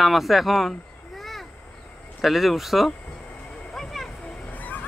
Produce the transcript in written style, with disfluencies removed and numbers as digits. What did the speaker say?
আম আছে এখন? তাহলে যে উঠছো।